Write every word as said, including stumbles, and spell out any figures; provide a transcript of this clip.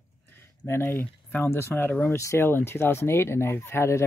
And then I found this one at a rummage sale in two thousand eight, and I've had it.